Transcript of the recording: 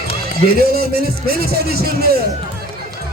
Geliyorlar Melisa düşürdü.